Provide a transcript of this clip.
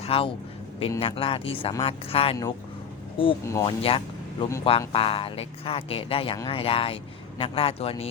ฒ่า เป็นนักล่าที่สามารถฆ่านก ฮูกหงอนยักษ์ ล้มกวางป่า และฆ่าแกะได้อย่างง่ายดาย นักล่าตัวนี้